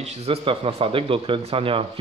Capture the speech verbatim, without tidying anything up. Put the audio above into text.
Zestaw nasadek do odkręcania.